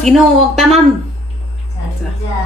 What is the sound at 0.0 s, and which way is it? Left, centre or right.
Speech, centre.